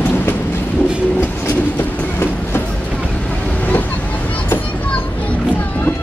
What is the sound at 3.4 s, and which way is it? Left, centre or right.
Vehicle, left.